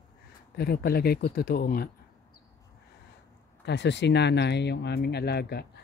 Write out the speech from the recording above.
Pero palagay ko totoo nga. Kaso si nanay, yung aming alaga,